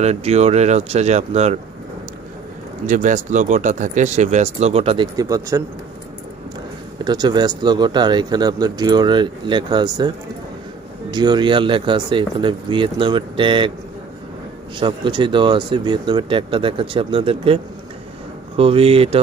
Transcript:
ডিওরের হচ্ছে যে আপনার যে ব্যাস লোগোটা থাকে, সেই ব্যাস লোগোটা দেখতে পাচ্ছেন। এটা হচ্ছে ব্যাস লোগোটা। আর এখানে আপনার ডিওরের লেখা আছে, ডিওরিয়াল লেখা আছে। এখানে ভিয়েতনামের ট্যাগ সব কিছুই দেওয়া আছে। ভিয়েতনামের ট্যাগটা দেখাচ্ছি আপনাদেরকে। খুবই এটা।